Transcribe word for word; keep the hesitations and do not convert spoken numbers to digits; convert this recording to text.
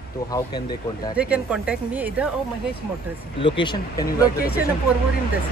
तो how can they contact? They can contact me either or Mahesh Motors. Location, can you Location Porvorim.